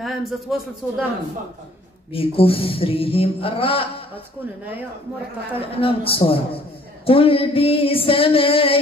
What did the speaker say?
همزة وصل تضم بكفرهم، الراء غتكون هنايا مرققة لأنها مكسورة. قل بئس ما.